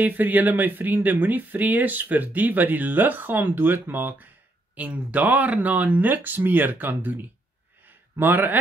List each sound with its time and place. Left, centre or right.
0.0 s speech: right
8.2 s speech: right